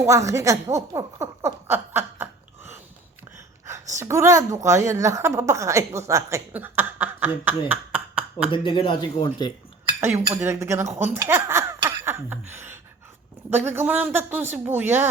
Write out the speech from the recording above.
Aking ano. Sigurado ka, yan lang papakain mo sa akin. Siyempre. O dagdagan natin konti. Ayun po, dinagdagan ng konti. Dagdagan mo ng tatlong sibuyas.